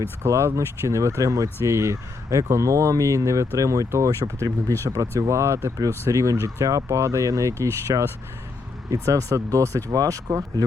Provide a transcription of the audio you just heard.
Складнощі, не витримують цієї економії, не витримують того, що потрібно більше працювати, плюс рівень життя падає на якийсь час. І це все досить важко.